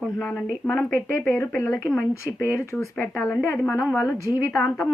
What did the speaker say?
అనుకుంటున్నానండి. మనం పెట్టే పేరు పిల్లలకి మంచి పేరు చూసి పెట్టాలండి. అది మనం వాళ్ళు జీవితాంతం.